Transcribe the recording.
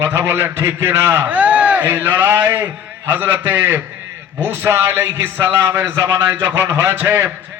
কথা বলেন ঠিক কিনা? এই লড়াই হযরতে মুসা আলাইহিস সালামের জামানায় যখন হয়েছে,